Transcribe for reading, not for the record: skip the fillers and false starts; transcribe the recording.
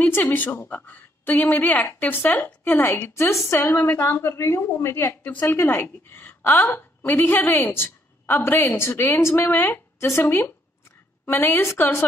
नीचे भी शो होगा। तो ये मेरी एक्टिव सेल कहलाएगी। जिस सेल में मैं काम कर रही हूँ वो मेरी एक्टिव सेल कहलाएगी। अब मेरी है रेंज। अब रेंज में मैं जैसे भी मैंने इस कर्सर